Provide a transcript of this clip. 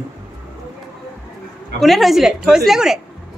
কোনে থৈছিলে? থৈছিলে কোনে?